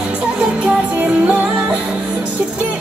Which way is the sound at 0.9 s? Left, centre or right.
Right.